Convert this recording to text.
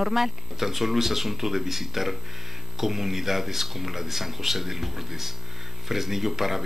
Normal. Tan solo es asunto de visitar comunidades como la de San José de Lourdes, Fresnillo, para